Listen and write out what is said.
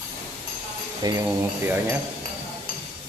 Yan yung CR niya.